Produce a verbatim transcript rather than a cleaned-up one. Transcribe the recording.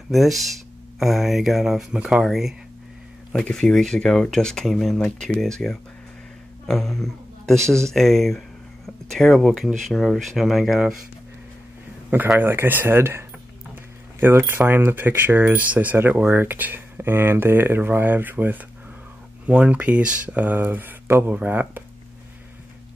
This I got off Mercari like a few weeks ago. It just came in like two days ago. Um, this is a terrible condition rubber snowman I got off Mercari, like I said. It looked fine in the pictures, they said it worked, and they, it arrived with one piece of bubble wrap.